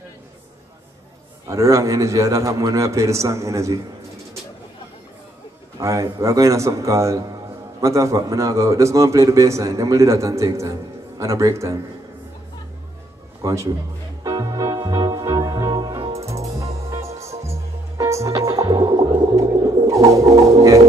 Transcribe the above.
The wrong energy, that happened when we play the song Energy. Alright, we are going on something called, matter of fact, I'm not go, just go and play the bass line, then we'll do that and take time. And a break time. Go on through. Yeah.